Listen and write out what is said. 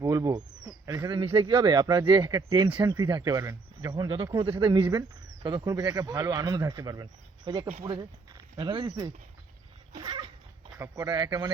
বলবো, এদের সাথে মিশলে কী হবে, আপনারা যে একটা টেনশন ফ্রি থাকতে পারবেন। যতক্ষণ ওদের সাথে মিশবেন ততক্ষণ বেশ একটা ভালো আনন্দ থাকতে পারবেন। ওই যে একটা পড়েছে, ব্যথা পেয়েছিস তুই? সব কটা একটা মানে।